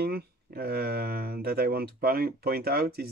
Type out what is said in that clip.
That I want to point out is